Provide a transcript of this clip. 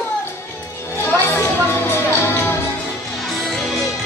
Спасибо вам, друзья.